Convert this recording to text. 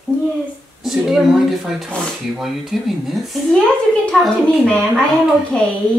Yes. So do you mind if I talk to you while you're doing this? Yes, you can talk to me, ma'am. I am okay.